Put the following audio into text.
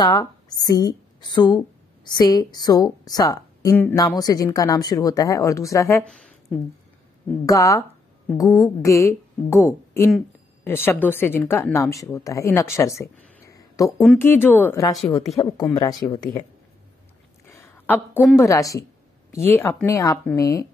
सा, सी, सु, से, सो, सा, इन नामों से जिनका नाम शुरू होता है। और दूसरा है गा, गु, गे, गो, इन शब्दों से जिनका नाम शुरू होता है, इन अक्षर से, तो उनकी जो राशि होती है वो कुंभ राशि होती है। अब कुंभ राशि ये अपने आप में